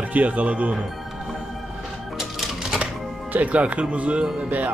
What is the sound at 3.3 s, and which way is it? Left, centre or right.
Speech, right.